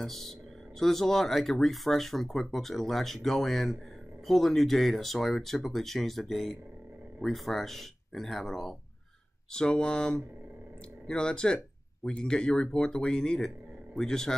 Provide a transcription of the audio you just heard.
So there's a lot I could refresh from QuickBooks. It'll actually go in, pull the new data. So I would typically change the date, refresh, and have it all. So, you know, that's it. We can get your report the way you need it. We just have